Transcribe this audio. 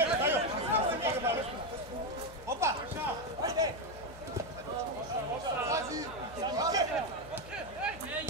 Opa!